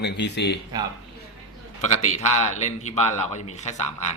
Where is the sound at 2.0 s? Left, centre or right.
Left.